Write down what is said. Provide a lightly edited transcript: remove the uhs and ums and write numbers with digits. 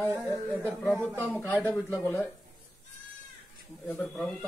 ଏବେର ప్రభుత్వం କାଇଟା ବିଟଲା ବୋଲେ, ଏବେର ప్రభుత్వం।